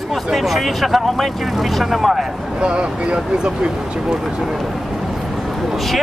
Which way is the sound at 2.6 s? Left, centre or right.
Right.